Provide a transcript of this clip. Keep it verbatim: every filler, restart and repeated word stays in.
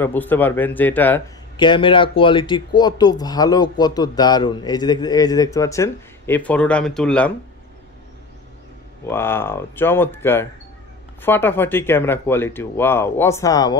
বুঝতে পারবেন যে এটা ক্যামেরা কোয়ালিটি কত ভালো, কত দারুণ। এই যে এই যে দেখতে পাচ্ছেন, এই ফটোটা আমি তুললাম। ওয়াও, চমৎকার, ফাটাফাটি camera quality, wow, awesome.